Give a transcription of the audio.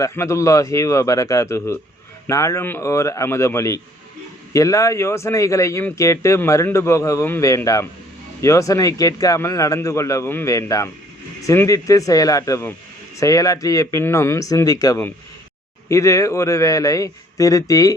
ரஹ்மத்துல்லாஹி வபரகாத்துஹு. நாளும் ஓர் அமுதமொழி. எல்லா யோசனைகளையும் கேட்டு மருண்டு போகவும் வேண்டாம். யோசனை கேட்காமல் நடந்து கொள்ளவும் வேண்டாம். சிந்தித்து செயலாற்றவும், செயலாற்றிய பின்னும் சிந்திக்கவும். இது ஒரு வேளை திருத்தி.